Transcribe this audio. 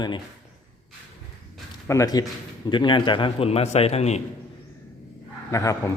นี่ วันอาทิตย์หยุดงานจากทางพุ่นมาใส่ทางนี้ นะครับผม